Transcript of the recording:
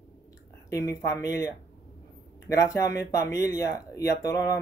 Y mi familia. Gracias a mi familia y a todos los